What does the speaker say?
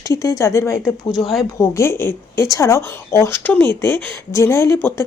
ষষ্ঠীতে যাদের বাড়িতে পুজো হয় ভোগে, এছাড়াও অষ্টমীতে জেনারেলি প্রত্যেক।